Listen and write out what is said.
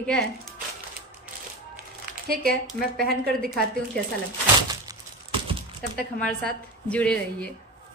ठीक है, मैं पहन कर दिखाती हूँ कैसा लगता है। तब तक हमारे साथ जुड़े रहिए।